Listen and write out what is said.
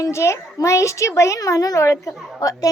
म्हणजे महेशची बहीण म्हणून ओळख.